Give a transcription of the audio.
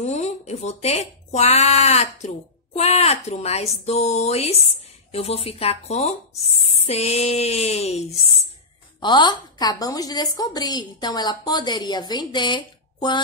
1, eu vou ter 4. 4 mais 2, eu vou ficar com 6. Ó, acabamos de descobrir. Então, ela poderia vender